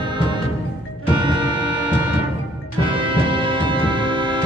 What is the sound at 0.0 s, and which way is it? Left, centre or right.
Music, centre.